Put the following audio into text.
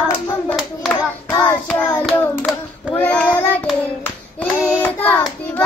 Shalom.